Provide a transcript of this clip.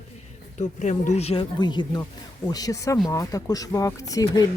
То прям дуже вигідно. Ось ще сама також в акції гель.